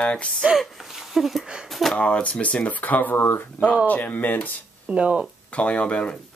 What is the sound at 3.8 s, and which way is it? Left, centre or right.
Speech, left.